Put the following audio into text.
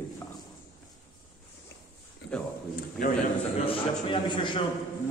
Tako. Evo, ako ima pitanja za gradonačelnika. Ja bih još.